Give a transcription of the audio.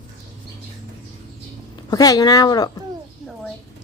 พอแค่อยู่หน้าบ่หรอก โดย